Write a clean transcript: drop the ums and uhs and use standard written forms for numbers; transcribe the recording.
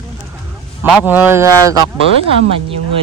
Một người gọt bưởi thôi mà nhiều người.